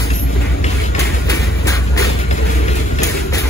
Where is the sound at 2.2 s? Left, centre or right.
Left.